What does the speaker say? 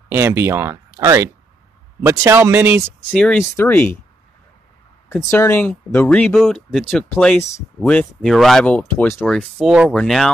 and beyond. All right, Mattel Minis Series 3, concerning the reboot that took place with the arrival of Toy Story 4. We're now